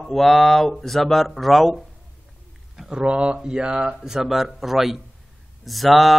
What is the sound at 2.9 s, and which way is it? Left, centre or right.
Speech, right.